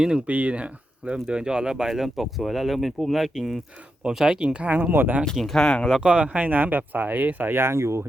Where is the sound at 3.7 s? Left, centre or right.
Right.